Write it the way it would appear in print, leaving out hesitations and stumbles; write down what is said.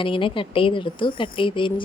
ഞാനിങ്ങനെ കട്ട് ചെയ്തെടുത്തു. കട്ട് ചെയ്തതിന്.